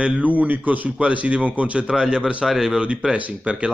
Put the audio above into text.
È l'unico sul quale si devono concentrare gli avversari a livello di pressing, perché